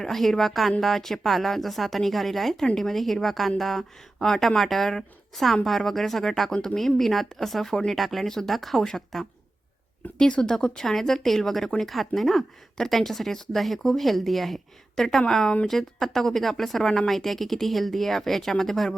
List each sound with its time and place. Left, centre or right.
0.0 s speech: centre
10.2 s speech: left